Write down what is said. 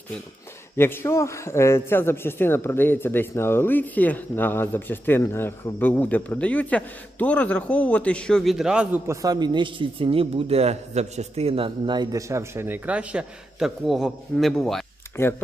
Якщо ця запчастина продається десь на OLX, на запчастинах БУ, де продаються, то розраховувати, що відразу по самій нижчій ціні буде запчастина найдешевша і найкраща, такого не буває. Як